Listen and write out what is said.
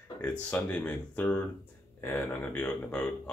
It's Sunday, May the 3rd, and I'm going to be out and about.